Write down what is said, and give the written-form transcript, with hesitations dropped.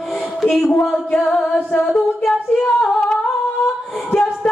Igual que l'educació, que està.